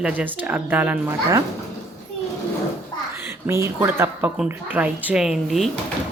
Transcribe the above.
ఇలా జస్ట్ అద్దాలన్నమాట. మీరు కూడా తప్పకుండా ట్రై చేయండి.